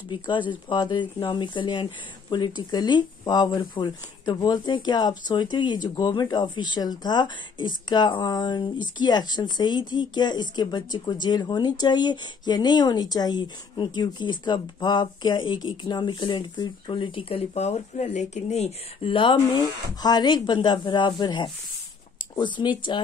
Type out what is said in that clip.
Because his father economically and politically powerful. तो बोलते हैं, क्या आप सोचते हो ये जो गवर्नमेंट ऑफिशियल था, इसकी एक्शन सही थी? क्या इसके बच्चे को जेल होनी चाहिए या नहीं होनी चाहिए, क्योंकि इसका बाप क्या एक economically and politically powerful है? लेकिन नहीं, लॉ में हर एक बंदा बराबर है, उसमें चाहे।